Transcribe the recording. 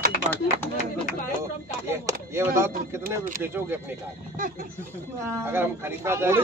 ये बताओ तुम कितने में बेचोगे अपनी कार अगर हम खरीदना चाहें?